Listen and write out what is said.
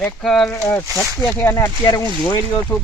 ખરેખર સત્ય છે અને અત્યારે હું જોઈ રહ્યો છું.